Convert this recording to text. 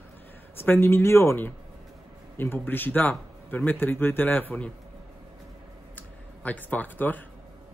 Spendi milioni in pubblicità per mettere i tuoi telefoni a X Factor.